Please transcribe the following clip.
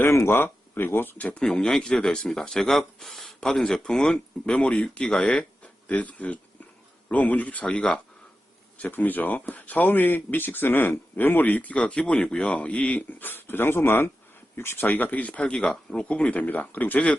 램과 그리고 제품 용량이 기재되어 있습니다. 제가 받은 제품은 메모리 6기가에 롬은 64기가 제품이죠. 샤오미 미6는 메모리 6기가 기본이고요. 이 저장소만 64기가, 128기가로 구분이 됩니다. 그리고